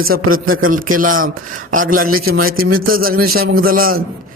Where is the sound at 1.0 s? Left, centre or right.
Right.